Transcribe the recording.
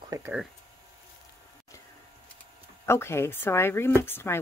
quicker. Okay, so I remixed my